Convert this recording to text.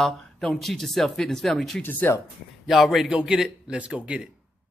Don't cheat yourself, fitness family. Treat yourself. Y'all ready to go get it? Let's go get it.